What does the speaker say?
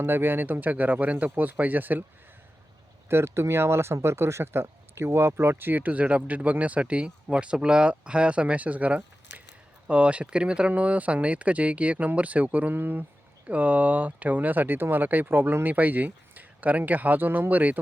कांदा बियाणे तुमच्या घरापर्यंत पोच पाहिजे असेल तर तुम्ही आम्हाला संपर्क करू शकता किंवा प्लॉटची A to Z update बघण्यासाठी व्हॉट्सअपला हा असा मेसेज करा. शेतकरी मित्रांनो, सांगणं इतकंच आहे की एक नंबर सेव्ह करून ठेवण्यासाठी तुम्हाला काही प्रॉब्लेम नाही पाहिजे, कारण की हा जो नंबर आहे.